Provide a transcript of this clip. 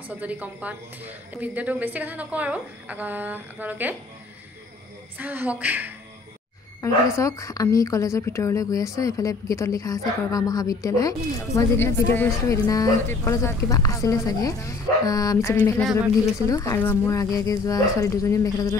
পাছত যদি গম পাওঁ। ভিডিঅ'টো বেছি কথা নকওঁ আৰু আপোনালোকে চাওক। আৰু এইফালে চাওক, আমি কলেজৰ ভিতৰলৈ গৈ আছোঁ। এইফালে গেটত লিখা আছে গড়গাঁও মহাবিদ্যালয়। মই যিদিনা ভিডিঅ' কৰিছিলোঁ, সেইদিনা কলেজত কিবা আছিলে চাগে। আমি চবে মেখেলা চাদৰ পিন্ধি গৈছিলোঁ আৰু মোৰ আগে আগে যোৱা ছোৱালী দুজনীও মেখেলা চাদৰ।